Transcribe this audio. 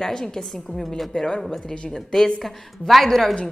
Que é 5.000 mAh, uma bateria gigantesca, vai durar o dia